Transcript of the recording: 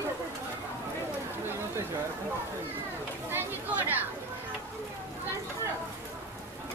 来，你坐着。但是。